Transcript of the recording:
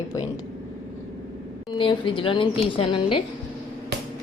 అయిపోయింది. నేను ఫ్రిడ్జ్లో నేను తీసానండి.